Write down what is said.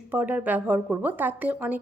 Powder ব্যবহার করব, তাতে অনেক।